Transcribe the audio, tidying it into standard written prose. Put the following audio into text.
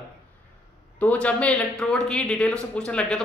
तो जब मैं इलेक्ट्रोड की डिटेल उससे पूछने लग गया तो।